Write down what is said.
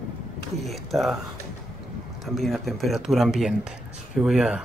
Y está también a temperatura ambiente. Así que voy a